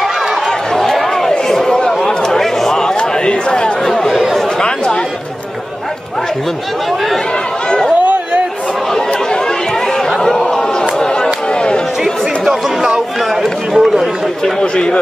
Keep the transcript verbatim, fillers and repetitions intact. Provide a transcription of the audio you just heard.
Ganz Da ist niemand. Oh, jetzt! Schieb sich doch im Lauf, nein. Timo Schiebe.